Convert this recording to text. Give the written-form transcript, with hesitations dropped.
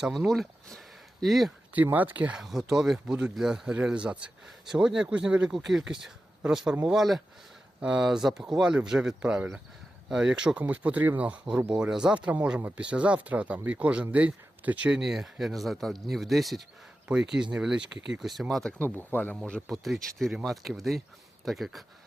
В нуль. І ті матки готові будуть для реалізації. Сьогодні якусь невелику кількість розформували, запакували, вже відправили. Якщо комусь потрібно, грубо говоря, завтра можемо, післязавтра, там, і кожен день в течение, я не знаю, там, днів 10 по якійсь невеличкій кількості маток, ну, буквально може по 3-4 матки в день, так як.